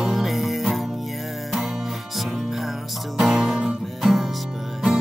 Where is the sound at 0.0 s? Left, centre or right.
Centre.